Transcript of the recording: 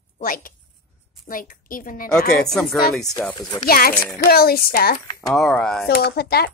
Like even it out. Okay, it's some girly stuff is what you're saying. Yeah, it's girly stuff. All right. So we'll put that.